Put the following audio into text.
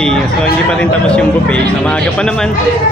So hindi pa rin tapos yung buffet. So maaga pa naman.